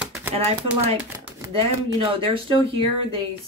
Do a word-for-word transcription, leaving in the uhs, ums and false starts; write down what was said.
And I feel like them, you know, they're still here. They